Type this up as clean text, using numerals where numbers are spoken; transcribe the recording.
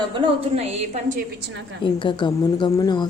డబ్బులు అవుతున్నాయి ఏ పని చేయించినా కానీ. ఇంకా గమ్మున గమ్మున.